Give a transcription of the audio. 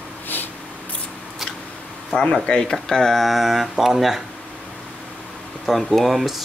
8 là cây cắt ton nha, ton của.